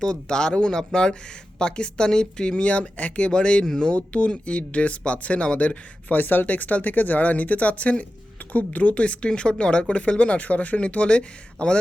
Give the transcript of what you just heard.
দারুণ আপনার পাকিস্তানি প্রিমিয়াম একেবারে নতুন ঈদ ড্রেস পাচ্ছেন আমাদের ফয়সাল টেক্সটাইল থেকে। যারা নিতে চাচ্ছেন খুব দ্রুত স্ক্রিনশট নিয়ে অর্ডার করে ফেলবেন। আর সরাসরি নিতে হলে আমাদের